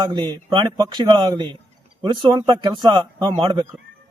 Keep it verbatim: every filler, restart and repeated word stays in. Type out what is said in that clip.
ಆಗಲಿ, ಪ್ರಾಣಿ ಪಕ್ಷಿಗಳಾಗಲಿ ಉಳಿಸುವಂಥ ಕೆಲಸ ನಾವು ಮಾಡಬೇಕು.